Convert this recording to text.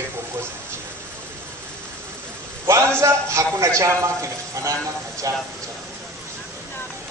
Kuongoza nchi. Kwanza, hakuna chama kinachofanana na chama cha.